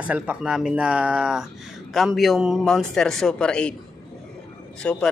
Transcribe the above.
Salpak namin na Cambium Monster Super 8. Super.